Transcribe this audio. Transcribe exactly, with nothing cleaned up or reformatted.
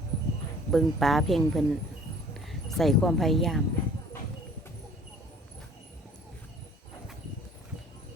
เบิ่งป๋าเพ่งเพิ่น ใส่ความพยายาม